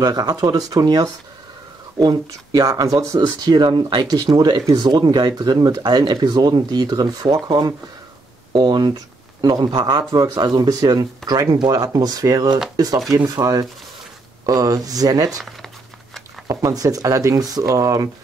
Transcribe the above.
Moderator des Turniers. Und ja, ansonsten ist hier dann eigentlich nur der Episodenguide drin mit allen Episoden, die drin vorkommen. Und noch ein paar Artworks, also ein bisschen Dragon Ball Atmosphäre ist auf jeden Fall sehr nett. Ob man es jetzt allerdings